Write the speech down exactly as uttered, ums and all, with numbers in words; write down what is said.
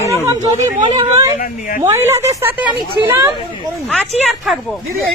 এরকম যদি মনে হয় মহিলাদের সাথে আমি ছিলাম, আছি আর থাকবো।